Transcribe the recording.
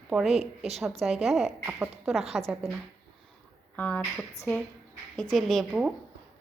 পরে এসব জায়গায় আপাতত রাখা যাবে না। আর হচ্ছে এই যে লেবু।